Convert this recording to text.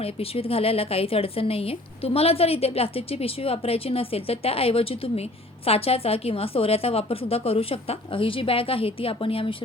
पिशवीत घालायला काहीच अडचण नाहीये. तुम्हाला जर इथे प्लास्टिकची पिशवी वापरायची नसेल तर त्याऐवजी तुम्ही साच्याचा किंवा सोऱ्याचा वापर सुद्धा करू शकता. ही जी बॅग आहे ती आपण या मिश्रणात.